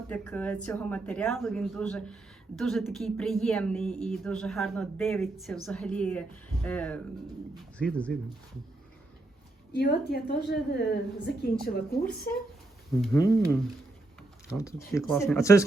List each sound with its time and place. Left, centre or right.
0.1 s speech: centre
9.7 s a woman's voice: left
13.1 s speech: centre